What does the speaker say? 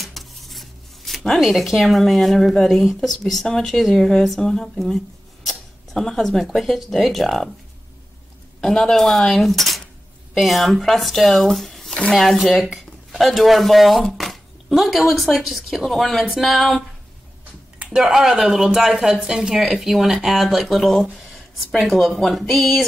I need a cameraman, everybody. This would be so much easier if I had someone helping me. Tell my husband, quit his day job. Another line. Bam. Presto. Magic. Adorable. Look, it looks like just cute little ornaments. Now, there are other little die cuts in here if you want to add like little sprinkle of one of these.